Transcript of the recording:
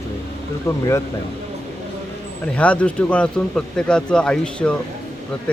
तर तो मिळत नाही. आणि ह्या दृष्टिकोनातून प्रत्येकाचं आयुष्य, प्रत्येक.